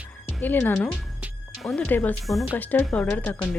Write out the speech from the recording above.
ಇಲ್ಲಿ ನಾನು 1 table spoon custard powder ತಗೊಂಡಿದ್ದೇನೆ.